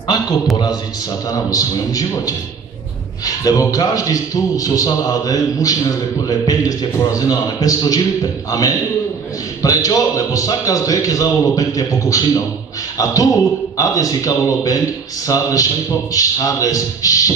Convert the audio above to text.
Ako poraziť satana vo svojom živote? Lebo každý tu, so sal ade, mušines le benges te porazinel ande peskero dživipen. Amen? Prečo? Lebo sakas dojekhes avel o beng te pokušinel. A tu ade sikavel o beng, sar les šaj